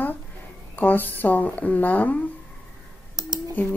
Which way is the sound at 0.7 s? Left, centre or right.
Left.